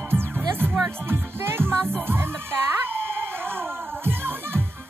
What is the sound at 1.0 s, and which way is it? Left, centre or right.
Music, right.